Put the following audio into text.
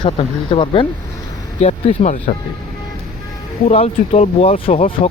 শতাংশ দিতে পারবেন ক্যাটফিশ মাছের সাথে। কুড়াল, চিতল, বোয়াল সহ।